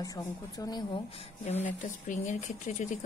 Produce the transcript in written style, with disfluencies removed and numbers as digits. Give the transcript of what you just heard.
সংকোচনই হোক, যেমন একটা স্প্রিংয়ের ক্ষেত্রে যদি